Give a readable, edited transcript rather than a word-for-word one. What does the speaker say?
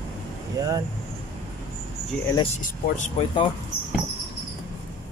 Yan. GLS Sports po ito.